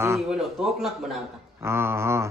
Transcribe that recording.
ઈ ઓલો તોક નથી બનાવતા. હા હા.